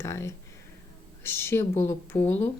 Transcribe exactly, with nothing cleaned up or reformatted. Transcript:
Ще було поло.